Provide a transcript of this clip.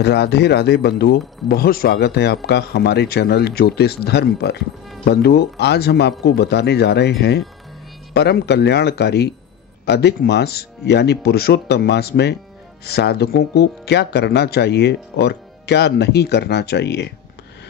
राधे राधे बंधुओं, बहुत स्वागत है आपका हमारे चैनल ज्योतिष धर्म पर। बंधुओं, आज हम आपको बताने जा रहे हैं परम कल्याणकारी अधिक मास यानी पुरुषोत्तम मास में साधकों को क्या करना चाहिए और क्या नहीं करना चाहिए।